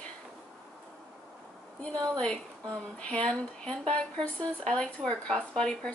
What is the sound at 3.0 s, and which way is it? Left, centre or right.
Speech, centre.